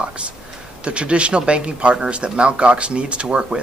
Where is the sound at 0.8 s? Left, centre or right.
Right.